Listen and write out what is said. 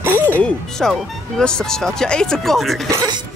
Oeh. Zo, rustig schat. Je eten komt.